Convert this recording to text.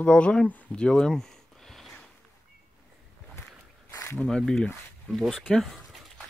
Продолжаем, делаем. Мы набили доски.